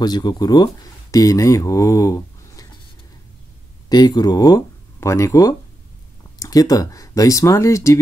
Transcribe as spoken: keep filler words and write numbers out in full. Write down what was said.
खोजेको कुरो त्यही नै हो, त्यही कुरो हो। भनेको के त? The smallest.